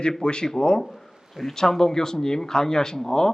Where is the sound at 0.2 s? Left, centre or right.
Left.